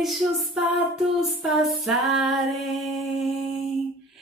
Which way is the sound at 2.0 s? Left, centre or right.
Centre.